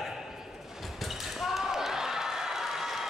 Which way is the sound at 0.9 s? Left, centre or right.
Centre.